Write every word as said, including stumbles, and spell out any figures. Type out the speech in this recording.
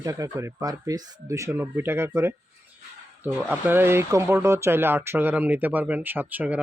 টাকা করে per piece, দুশো নব্বই টাকা করে। তো আপনারা এই কম্বলটাও চাইলে আটশো গ্রাম নিতে পারবেন, সাতশো গ্রাম।